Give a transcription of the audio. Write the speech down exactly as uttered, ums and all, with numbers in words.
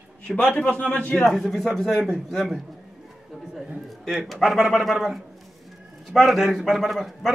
Chibate pasina machira. Bvisa, bvisa, bvisa hembe, bvisa hembe. Eh, bata, bata, bata, bata, bata. Chibata direct, bata, bata, bata. Bata.